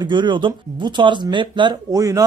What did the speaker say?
Görüyordum. Bu tarz mapler oyuna.